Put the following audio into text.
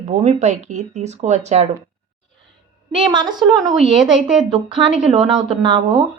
భూమిపైకి తీసుకువచ్చాడు. నీ మనసులో నువ్వు ఏదైతే దుఃఖానికి లోనవుతున్నావో